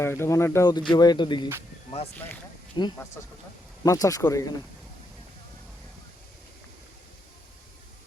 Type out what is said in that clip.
এটা মানে একটা ঐতিহ্যবাহী একটা দিঘি। মাছ না? হুম? মাছ চাষ করে না? মাছ চাষ করে এখানে।